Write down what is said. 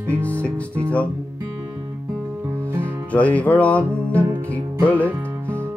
Be 60 ton. Drive her on and keep her lit.